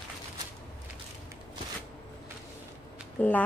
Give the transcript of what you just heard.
Lá.